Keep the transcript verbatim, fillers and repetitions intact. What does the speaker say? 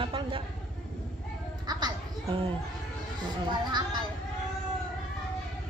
Hafal nggak? Hafal. Hmm. Sekolah hafal.